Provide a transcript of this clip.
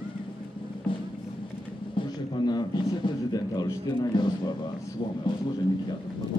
Proszę pana wiceprezydenta Olsztyna Jarosława Słomę o złożenie kwiatów pod